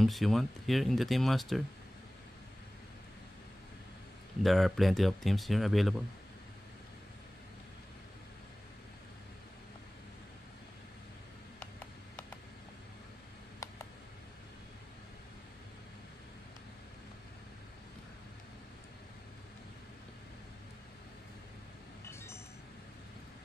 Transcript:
You want here in the Theme Master. There are plenty of themes here available.